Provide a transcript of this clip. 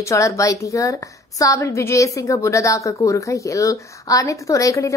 பேச்சாளர் வைத்தியர் சாமில் விஜயசிங்க முன்னதாக கூறுகையில், அனைத்து துறைகளிலும்.